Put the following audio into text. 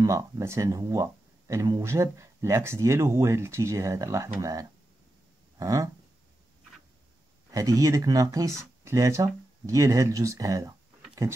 مثلا هو الموجب، العكس ديالو هو هذا الاتجاه هذا. لاحظوا معنا، ها هذه هي داك ناقص 3 ديال هذا الجزء هذا.